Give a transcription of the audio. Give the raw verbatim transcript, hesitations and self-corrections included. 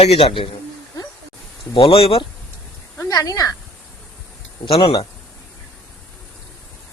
কি জানি বলো এবার। আমি জানি না। জানো না?